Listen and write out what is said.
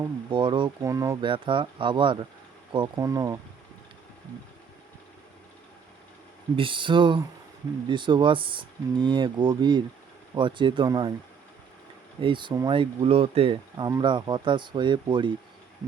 বড় কোনো ব্যথা, আবার কখনো বিষবাস নিয়ে গভীর অচেতনায়। এই সময়গুলোতে আমরা হতাশ হয়ে পড়ি।